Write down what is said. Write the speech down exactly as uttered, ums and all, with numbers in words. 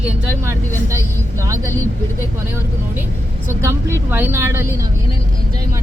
Enjoy ಮಾಡ್ತೀವಿ ಅಂತ ಈ ವ್ಲಾಗಲ್ಲಿ ಬಿಡದೆ ಕೊನೆವರೆಗೂ ನೋಡಿ. ಸೊ ಕಂಪ್ಲೀಟ್ ವಯನಾಡಲ್ಲಿ ನಾವು ಏನೇನು ಎಂಜಾಯ್.